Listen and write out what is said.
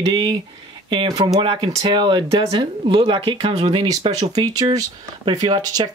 And from what I can tell, it doesn't look like it comes with any special features. But if you'd like to check